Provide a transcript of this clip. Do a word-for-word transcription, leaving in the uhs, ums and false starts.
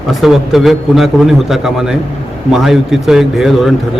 असं वक्तव्य कुणाकडूनही होता कामा नये. महायुतीचं एक ध्येय धोरण ठरलं.